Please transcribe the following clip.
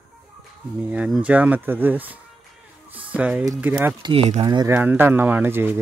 ഇനി അഞ്ചാമത്തത് side graft ചെയ്താണ്, രണ്ടെണ്ണമാണ് ചെയ്തത്.